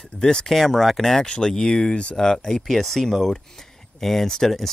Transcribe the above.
This camera, I can actually use APS-C mode, and instead